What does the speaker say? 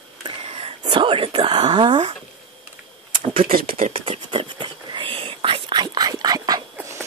Sonra da pıtır pıtır pıtır pıtır pıtır. Ay ay ay ay ay.